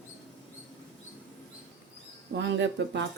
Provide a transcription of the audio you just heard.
வாங்க இப்போ பார்க்க.